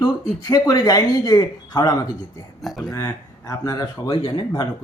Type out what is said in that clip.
তো ইচ্ছে করে যায়নি যে হাওড়া আমাকে যেতে হবে। আপনারা সবাই জানেন ভালো।